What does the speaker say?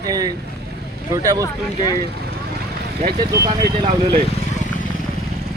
छोट्या वस्तूंचे याचे दुकान इथे लावलेलं आहे.